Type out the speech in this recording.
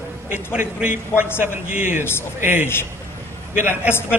Is 23.7 years of age, with an estimate.